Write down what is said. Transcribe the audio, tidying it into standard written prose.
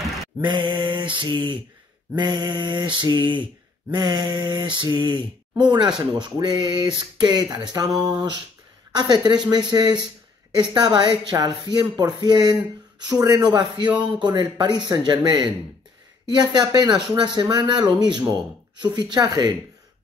Messi, Messi, Messi. Buenas amigos culés, ¿qué tal estamos? Hace 3 meses estaba hecha al 100% su renovación con el Paris Saint-Germain. Y hace apenas una semana lo mismo, su fichaje.